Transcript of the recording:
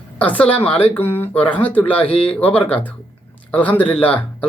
அஸ்ஸலாமு அலைக்கும் வரஹ்மத்துல்லாஹி வபரகாத்துஹு. அல்ஹம்துலில்லாஹ்.